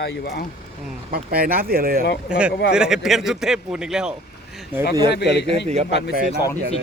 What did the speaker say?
อยู่ว่าเอ้า ปักแปรน้าเสียเลยอะ เราก็ว่า จะได้เปลี่ยนสุเทพปูนอีกแล้ว ไหน เราก็ให้ไป เกิดอะไรขึ้น ให้ สีครับปักแปร ลุงพันธุ์ไปซื้อของที่ น้าเสียเลย